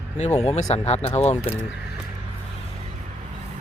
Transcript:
นี่ผมก็ไม่สันทัดนะครับว่ามันเป็น